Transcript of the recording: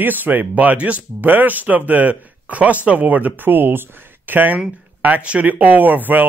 This way, by this burst of the crust of over the pools can actually overwhelm.